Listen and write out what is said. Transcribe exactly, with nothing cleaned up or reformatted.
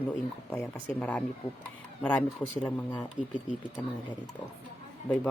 Punuin ko pa yan kasi marami po, marami po silang mga ipit-ipit na mga ganito. Bye-bye.